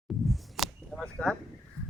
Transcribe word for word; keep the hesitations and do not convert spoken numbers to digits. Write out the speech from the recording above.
नमस्कार.